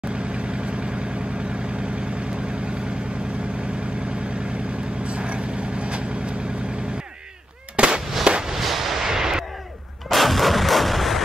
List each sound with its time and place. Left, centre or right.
0.1 s vehicle: right
5.0 s vehicle: right
7.7 s fireworks: right
8.5 s a sound: centre
10.0 s artillery fire: centre